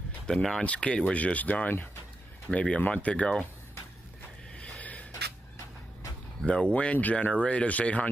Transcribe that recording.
The nonskid was just done maybe a month ago. The wind generator's